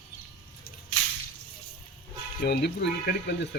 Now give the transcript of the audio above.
ಒಂದಿಬ್ರು ಈ ಕಡೆಗೆ ಬಂದಿರ್ತಾರೆ.